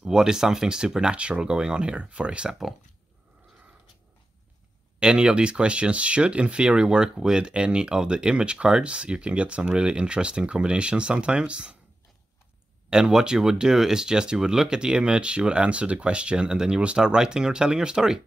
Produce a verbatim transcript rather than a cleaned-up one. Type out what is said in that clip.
What is something supernatural going on here, for example? Any of these questions should, in theory, work with any of the image cards. You can get some really interesting combinations sometimes. And what you would do is just you would look at the image, you would answer the question, and then you will start writing or telling your story.